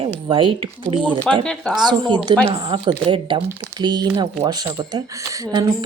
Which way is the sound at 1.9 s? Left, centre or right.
Centre.